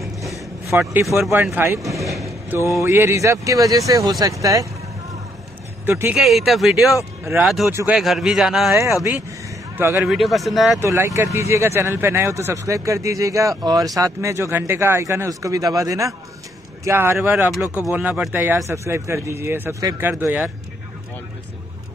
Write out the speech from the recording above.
44.5। तो ये रिजर्व की वजह से हो सकता है। तो ठीक है, ये था वीडियो, रात हो चुका है, घर भी जाना है अभी। तो अगर वीडियो पसंद आया तो लाइक कर दीजिएगा, चैनल पे नए हो तो सब्सक्राइब कर दीजिएगा, और साथ में जो घंटे का आइकन है उसको भी दबा देना। क्या हर बार आप लोग को बोलना पड़ता है यार, सब्सक्राइब कर दीजिए, सब्सक्राइब कर दो यार।